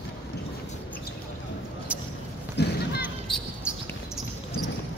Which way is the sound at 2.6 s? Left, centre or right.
Left.